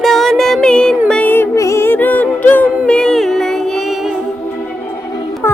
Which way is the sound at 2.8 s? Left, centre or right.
Centre.